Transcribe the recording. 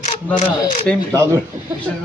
না না, সেম। দাদু।